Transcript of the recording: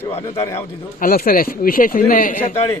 ಅನುದಾನ ಯಾವುದಿದು? ಅಲ್ಲ ಸರ್, ವಿಶೇಷ ಇನ್ನೇ ತಾಳಿ.